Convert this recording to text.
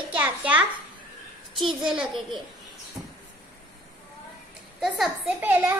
क्या क्या चीजें लगेगी। तो सबसे पहले।